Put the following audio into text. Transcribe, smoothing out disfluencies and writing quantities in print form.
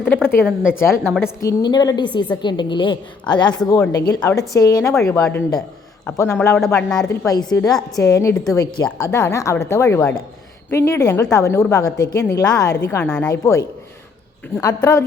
പ്രത്യേകത എന്താണെന്ന് വെച്ചാൽ നമ്മുടെ സ്കിന്നിന് വല്ല ഡിസീസൊക്കെ ഉണ്ടെങ്കിലേ, അത് അസുഖം ഉണ്ടെങ്കിൽ അവിടെ ചേന വഴിപാടുണ്ട്. അപ്പോൾ നമ്മളവിടെ ഭണ്ണാരത്തിൽ പൈസ ഇടുക, ചേന എടുത്ത് വയ്ക്കുക, അതാണ് അവിടുത്തെ വഴിപാട്. പിന്നീട് ഞങ്ങൾ തവനൂർ ഭാഗത്തേക്ക് നിള ആരതി കാണാനായി പോയി. അത്ര.